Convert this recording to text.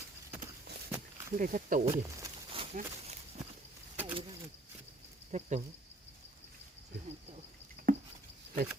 มันได้จักโตดิ ฮะ จักโต ได้